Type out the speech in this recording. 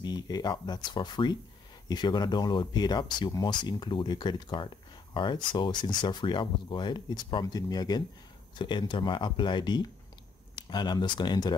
Be a app that's for free. If you're going to download paid apps, you must include a credit card. Alright, so since it's a free app, let's go ahead. It's prompting me again to enter my Apple ID, and I'm just going to enter the